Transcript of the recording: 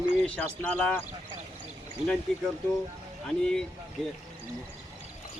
मी शासनाला विनंती करतो आणि.